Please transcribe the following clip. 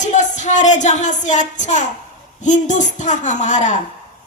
ছিল সারে জাহাঁ সে আচ্ছা হিন্দুস্তান হামারা।